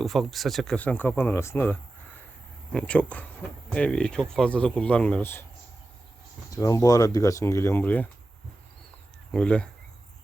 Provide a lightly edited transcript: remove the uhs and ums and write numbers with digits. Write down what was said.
Ufak bir saçak yapsan kapanır aslında da. Yani çok evi çok fazla da kullanmıyoruz. İşte ben bu ara birkaç gün geliyorum buraya. Öyle.